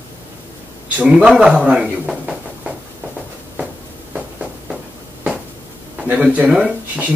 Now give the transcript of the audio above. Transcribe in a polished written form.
정관과 합을 하는 경우, 네 번째는 식신.